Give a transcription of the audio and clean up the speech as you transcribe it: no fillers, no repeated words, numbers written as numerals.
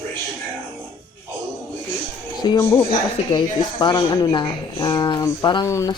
So yung buhok niya kasi guys is parang ano na, parang.